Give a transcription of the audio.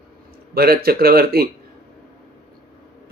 Bharat Chakravarti.